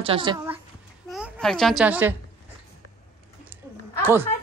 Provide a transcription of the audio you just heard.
ちゃんして。早くちゃんちゃんして。こう。